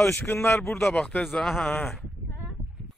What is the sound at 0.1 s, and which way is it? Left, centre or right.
Speech, left.